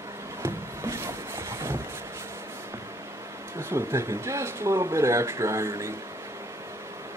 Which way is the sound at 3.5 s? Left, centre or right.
Right.